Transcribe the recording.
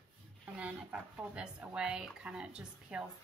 And then if I pull this away, it kind of just peels.